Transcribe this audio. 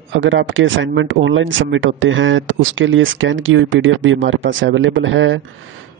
अगर आपके assignment online submit होते हैं तो उसके लिए स्कैन की हुई PDF भी हमारे पास अवेलेबल है।